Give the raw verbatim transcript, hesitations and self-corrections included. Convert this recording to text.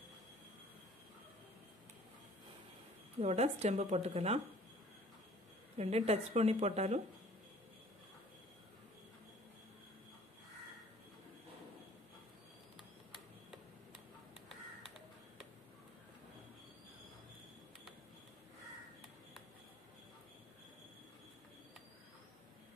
இதோட ஸ்டெம்பு போட்டுக்கலாம். ரெண்டையும் டச் பண்ணி போட்டாலும்.